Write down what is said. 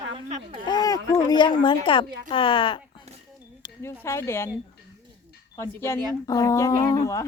เอ๊ะคูเวียงเหมือนกับ อยู่ชายแดน ขอนแก่น อ๋อ ขอนแก่นหนองบัว